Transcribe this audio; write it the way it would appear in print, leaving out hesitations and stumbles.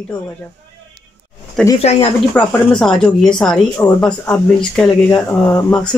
होगा जब। तो जी फ्रेंड यहाँ पे जी प्रॉपर मसाज हो गई है सारी, और बस अब इसका लगेगा मास्क।